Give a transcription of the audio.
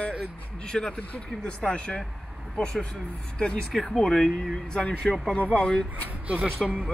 Dzisiaj na tym krótkim dystansie poszły w te niskie chmury i zanim się opanowały, to zresztą